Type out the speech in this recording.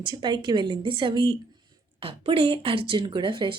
పైకి వెళ్ళింది సవి. అప్పుడే అర్జున్ కూడా ఫ్రెష్.